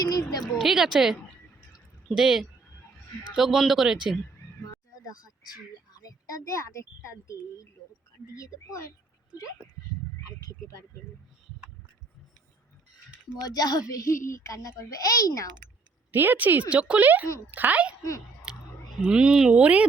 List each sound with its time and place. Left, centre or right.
0.0 s speech: left
0.4 s a woman's voice: centre
2.1 s a woman's voice: centre
5.0 s a child's voice: left
13.5 s a child's voice: left
16.1 s speech: right
18.9 s speech: centre